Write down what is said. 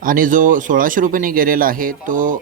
आणि जो 1600 रुपयाने गेलेला आहे तो.